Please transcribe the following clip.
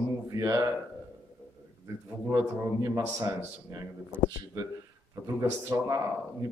Mówię, gdy w ogóle to nie ma sensu, nie? Gdy faktycznie ta druga strona nie